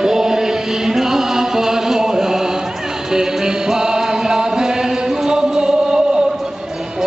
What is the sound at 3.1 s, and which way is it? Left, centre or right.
Music, centre.